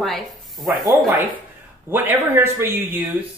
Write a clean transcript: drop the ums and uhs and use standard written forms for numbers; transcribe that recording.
Wife. Right, or wife. Whatever hairspray you use,